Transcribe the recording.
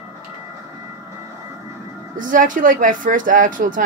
This is actually like my first actual time.